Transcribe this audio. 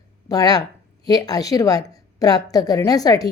बाळा, हे आशीर्वाद प्राप्त करण्यासाठी.